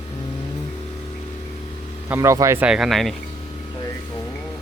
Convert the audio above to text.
ทำเราไฟใส่คันไหนนี่ ใส่ของ